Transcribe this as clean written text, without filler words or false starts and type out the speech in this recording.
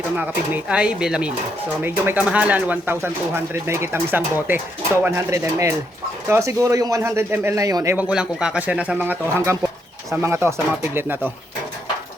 Mga kapigmate ay Belamyl. So medyo may kamahalan, 1,200 na higit ang isang bote. So 100 ml. So siguro yung 100 ml na yon, ewan ko lang kung kakasya na sa mga to hanggang po sa mga to, sa mga piglet na to.